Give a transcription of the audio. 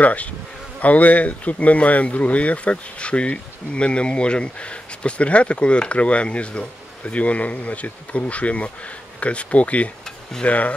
Краще. Але тут ми маємо другий ефект, що ми не можемо спостерігати, коли відкриваємо гніздо. Тоді воно, значить, порушуємо якийсь спокій для